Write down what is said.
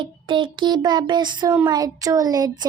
দেখতে কিভাবে সময় চলে যায়।